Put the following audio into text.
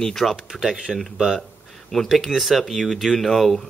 Drop protection, but when picking this up, you do know